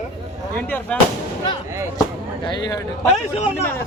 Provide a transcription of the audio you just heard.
NTR fan.